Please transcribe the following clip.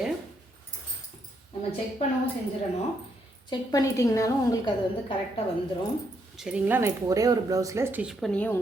நம்ம செக் பண்ணவும் செஞ்சிடணும். செக் பண்ணிட்டிங்கனாலும் உங்களுக்கு அது வந்து கரெக்டாக வந்துடும். சரிங்களா? நான் இப்போ ஒரே ஒரு ப்ளவுஸில் ஸ்டிச் பண்ணியே.